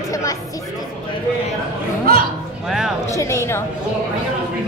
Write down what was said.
To my sister's birthday. Wow. Shanina.